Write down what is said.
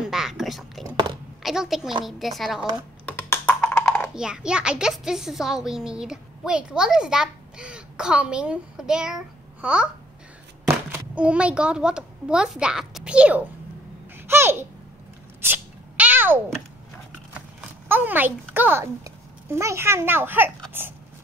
Back or something. I don't think we need this at all. Yeah, I guess this is all we need. Wait, what is that coming there? Huh? Oh my god, what was that? Pew! Hey! Ow! Oh my god, my hand now hurts.